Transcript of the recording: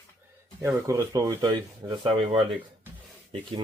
Я використовую той же самий валік, який.